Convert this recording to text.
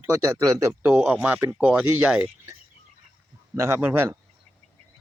ก็จะเจริญเติบโตออกมาเป็นกอที่ใหญ่ นะครับเพื่อนๆ